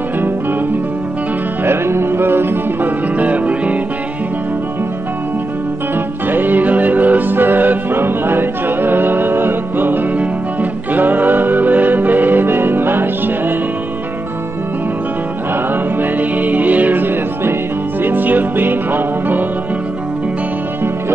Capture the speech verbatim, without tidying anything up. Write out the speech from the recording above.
And crew, having bust most every day. Take a little slug from my jug, boy. Come and live in my shack. How many years it's been since you've been home, boy?